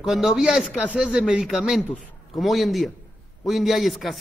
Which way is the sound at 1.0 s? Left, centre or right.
Centre.